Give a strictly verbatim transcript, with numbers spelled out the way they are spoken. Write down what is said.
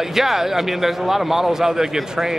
Yeah, I mean, there's a lot of models out there that get trained.